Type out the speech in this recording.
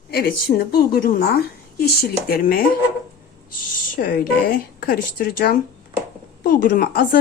Evet, şimdi bulgurumla yeşilliklerimi şöyle karıştıracağım. Bulgurumu azar